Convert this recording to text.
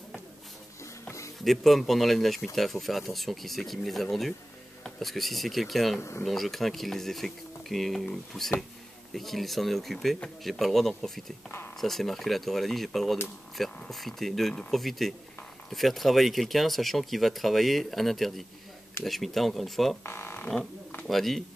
Des pommes pendant l'année de la Shemitah, il faut faire attention qui c'est qui me les a vendues. Parce que si c'est quelqu'un dont je crains qu'il les ait fait pousser et qu'il s'en est occupé, j'ai pas le droit d'en profiter. Ça c'est marqué, la Torah l'a dit, j'ai pas le droit de faire profiter, de profiter, de faire travailler quelqu'un sachant qu'il va travailler un interdit. La Shemitah, encore une fois, hein, on a dit,